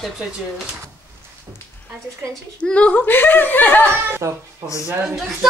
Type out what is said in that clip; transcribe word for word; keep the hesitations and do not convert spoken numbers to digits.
Przecież. A ty już kręcisz? No. To powiedziałem, jeśli.